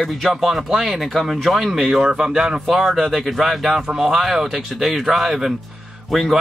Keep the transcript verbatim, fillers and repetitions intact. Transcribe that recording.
Maybe jump on a plane and come and join me. Or if I'm down in Florida, they could drive down from Ohio. It takes a day's drive, and we can go.